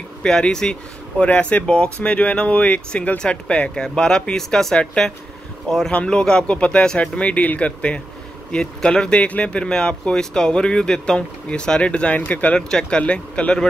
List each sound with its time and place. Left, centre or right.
0.2 s speech: centre
1.2 s speech: left
12.5 s speech: centre